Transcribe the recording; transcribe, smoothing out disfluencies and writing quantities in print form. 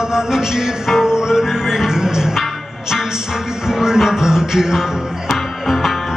I'm not looking for a New England, just looking for another girl.